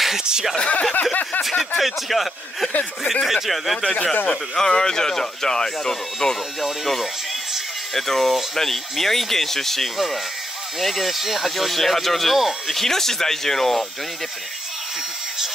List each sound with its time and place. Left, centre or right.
0.2 s speech: centre
0.6 s speech: left
1.8 s speech: centre
2.7 s speech: left
3.3 s speech: centre
3.9 s speech: left
4.3 s speech: centre
6.6 s speech: centre
12.7 s speech: centre